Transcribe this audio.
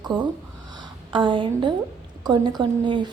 And కొన్ని కొన్ని.